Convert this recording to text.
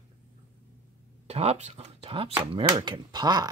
Topps American Pie.